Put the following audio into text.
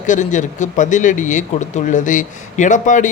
வழக்கறிஞருக்கு பதிலடியை கொடுத்துள்ளது. எடப்பாடி.